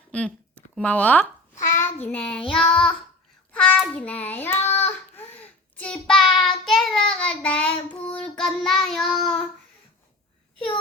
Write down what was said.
응, 고마워. 확인해요. 확인해요. 집 밖에 나갈 때 불 껐나요?